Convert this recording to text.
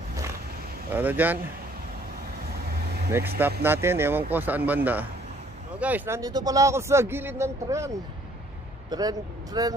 Ano dyan? Next stop natin, ewan ko saan banda. So guys, nandito pala ako sa gilid ng tren. Tren.